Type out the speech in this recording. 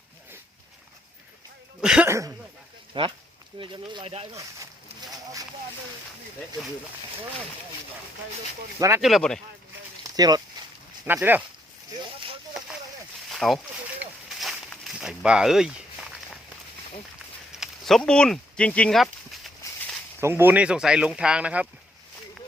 ฮะ แล้วนัดอยู่เลยบ่เนี่ย เสียงรถ นัดอยู่แล้ว เอา ไอ้บ้าเอ้ย สมบูรณ์จริง ๆ ครับ สมบูรณ์นี่สงสัยหลงทางนะครับ